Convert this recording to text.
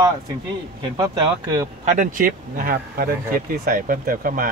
สิ่งที่เห็นเพิ่มเติมก็คือ paddle shift นะครับ paddle shift ที่ใส่เพิ่มเติมเข้ามา